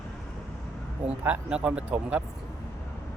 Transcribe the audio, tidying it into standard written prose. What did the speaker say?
องค์พระนครปฐมครับ